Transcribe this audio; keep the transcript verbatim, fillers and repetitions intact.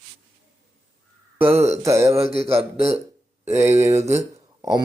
ഇവർ തയ്യാറാക്കിയ കരട് രേഖകൾക്ക്.